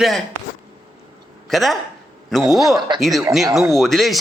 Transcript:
కదా. నువ్వు ఇది నువ్వు వదిలేసి.